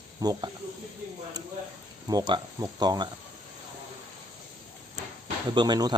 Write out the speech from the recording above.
หมกอะ หมกอะ หมกตองอะ ไปเบิ่งเมนู